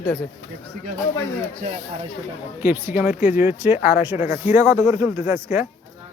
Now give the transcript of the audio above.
আছে। ক্যাপসিকামের কেজি হচ্ছে 250 টাকা। ক্ষীরা কত করে চলতেছে আজকে?